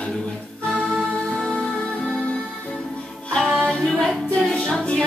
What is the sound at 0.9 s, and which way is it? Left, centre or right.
Music, centre.